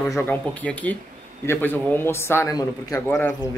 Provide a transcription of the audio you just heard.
Eu vou jogar um pouquinho aqui e depois eu vou almoçar, né, mano? Porque agora, vamos ver.